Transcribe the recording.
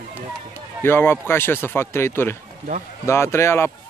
Eu am apucat și eu să fac 3 ture. Da? Dar a treia la